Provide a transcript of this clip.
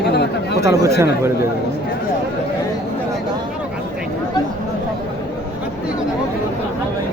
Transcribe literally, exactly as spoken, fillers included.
পঁচানব্বই ছিয়ানব্বই দিয়ে দেবেন।